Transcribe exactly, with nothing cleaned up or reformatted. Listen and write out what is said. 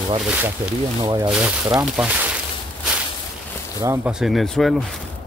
Lugar de cacería, no vaya a haber trampas, trampas en el suelo.